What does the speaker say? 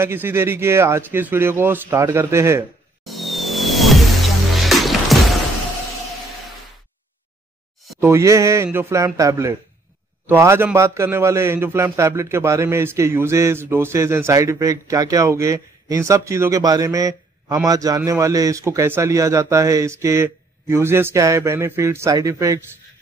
किसी देरी के आज के इस वीडियो को स्टार्ट करते हैं। तो ये है एंजोफ्लैम टैबलेट। तो आज हम बात करने वाले हैं एंजोफ्लैम टैबलेट के बारे में, इसके uses, dosage and side effect क्या क्या हो गए, इन सब चीज़ों के बारे में हम आज जानने वाले हैं। इसको कैसा लिया जाता है, इसके यूजेस क्या है, benefit, side effects.